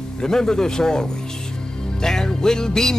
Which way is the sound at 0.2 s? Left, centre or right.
Centre.